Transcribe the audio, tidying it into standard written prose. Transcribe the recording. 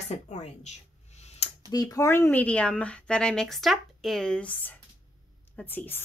Orange. The pouring medium that I mixed up is, let's see,